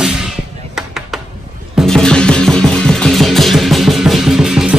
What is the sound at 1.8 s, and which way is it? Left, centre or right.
Music, centre.